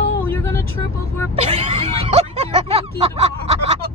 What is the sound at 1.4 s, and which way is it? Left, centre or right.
Speech, centre.